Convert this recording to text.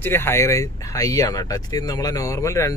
ഇച്ചിരി ഹൈ ആണ് കേട്ടോ. ഇച്ചിരി നമ്മളെ നോർമൽ 2.